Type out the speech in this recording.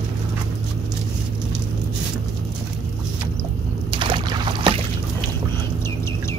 (no speech)